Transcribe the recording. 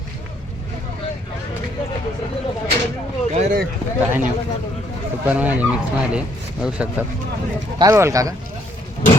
काय रे? काय नाही, सुपर माल आहे, मिक्स माल आहे, बघू शकतात. काय बोल काका?